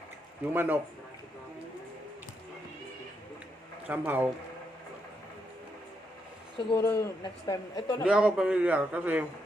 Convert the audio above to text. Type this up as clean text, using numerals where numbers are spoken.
Yung manok, somehow, Siguro next time. Ito na. Hindi ako familiar kasi.